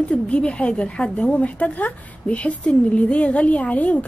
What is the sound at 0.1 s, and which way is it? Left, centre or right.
A woman's voice, centre.